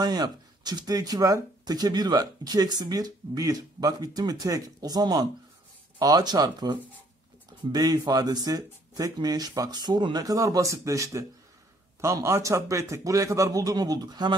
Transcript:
Yap. Çifte 2 ver, teke 1 ver. 2 eksi 1, 1. Bak bitti mi? Tek. O zaman A çarpı B ifadesi tekmiş. Bak soru ne kadar basitleşti. Tamam, A çarpı B tek. Buraya kadar bulduk mu? Bulduk. Hemen.